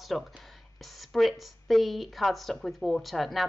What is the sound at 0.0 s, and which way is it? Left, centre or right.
A woman's voice, centre.